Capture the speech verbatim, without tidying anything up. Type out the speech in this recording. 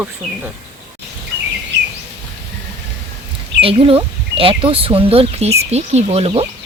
খুব সুন্দর। এগুলো এত সুন্দর ক্রিস্পি, কি বলবো।